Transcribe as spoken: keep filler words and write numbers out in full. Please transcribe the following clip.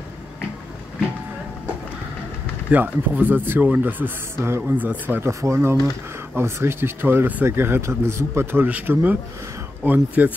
Ja, Improvisation, das ist äh, unser zweiter Vorname. Aber es ist richtig toll, dass der Gerrit hat eine super tolle Stimme. Und jetzt